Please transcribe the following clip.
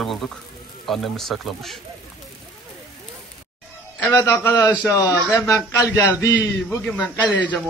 Bulduk. Annemiz saklamış. Evet arkadaşlar ve menkal geldi. Bugün menkal yiyeceğim.